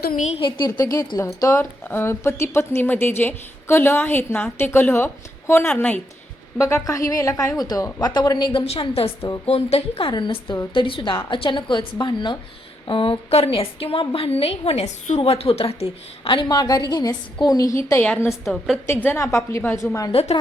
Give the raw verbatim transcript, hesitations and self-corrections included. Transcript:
तुम्ही हे तीर्थ घेतलं तर पती पत्नीमध्ये जे कलह आहेत ना, ते कलह होणार नाहीत. बघा, काही वेळेला काय होतं, वातावरण एकदम शांत असतं, कोणतंही कारण नसतं, तरीसुद्धा अचानकच भांडणं करण्यास किंवा भांडणे होण्यास सुरुवात होत राहते आणि माघारी घेण्यास कोणीही तयार नसतं. प्रत्येकजण आपापली बाजू मांडत राहतो.